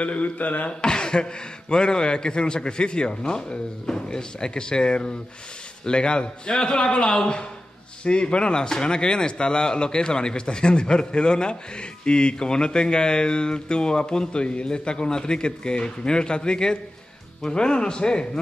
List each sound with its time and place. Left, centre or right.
0.0 s speech: left
0.7 s speech: left